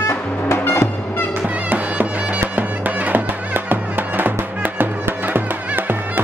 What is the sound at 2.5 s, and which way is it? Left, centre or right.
Music, right.